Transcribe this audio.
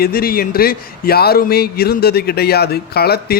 எதிரி என்று யாருமே இருந்தது கிடையாது. களத்தில்.